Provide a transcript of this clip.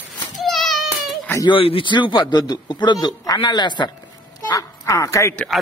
అయ్యో ఇది చిరిగిపోద్ది, వద్దు ఇప్పుడు వద్దు, అన్నాళ్ళు వేస్తారు. కైట్.